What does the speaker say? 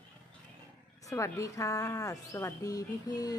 สวัสดีค่ะ สวัสดีพี่